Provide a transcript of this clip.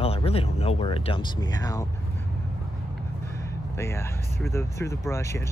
I really don't know where it dumps me out. But yeah, through the brush, yeah,